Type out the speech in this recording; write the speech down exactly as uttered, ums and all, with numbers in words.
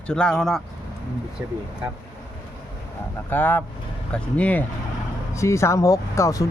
ชุดล่างเขาเนาะ บิชบีครับ อ่านะครับก็สิมี สี่สามหกเก้าศูนย์.